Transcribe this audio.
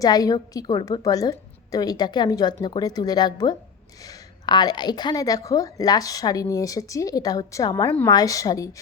যাই হোক, কী করবো বলো তো, এটাকে আমি যত্ন করে তুলে রাখবো। আর এখানে দেখো লাস্ট শাড়ি নিয়ে এসেছি, এটা হচ্ছে আমার মায়ের শাড়ি।